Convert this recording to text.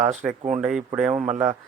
లాస్ట్లో ఎక్కువ ఉండేవి, ఇప్పుడేమో మళ్ళీ.